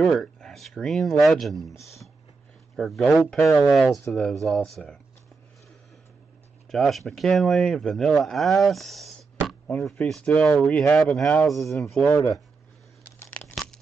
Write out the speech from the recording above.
Stewart, Screen Legends. There are gold parallels to those also. Josh McKinley, Vanilla Ice. Wonder if he's still rehabbing houses in Florida.